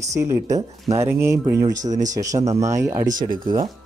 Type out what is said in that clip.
മിക്സിയിലിട്ട് നാരങ്ങയും പിഴിഞ്ഞൊഴിച്ചതിന് ശേഷം നന്നായി അടിച്ചെടുക്കുക.